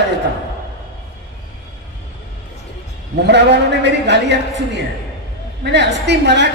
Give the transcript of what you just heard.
देता हूं। मुंब्रा वालों ने मेरी गालियां सुनी है। मैंने असली मराठी।